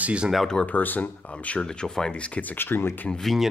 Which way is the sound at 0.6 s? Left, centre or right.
Left.